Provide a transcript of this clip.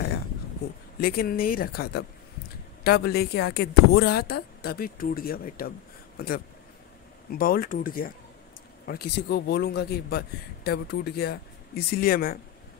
आया हूँ, लेकिन नहीं रखा। तब टब लेके आके धो रहा था तभी टूट गया भाई टब, मतलब बाउल टूट गया। और किसी को बोलूँगा कि टब टूट गया, इसलिए मैं।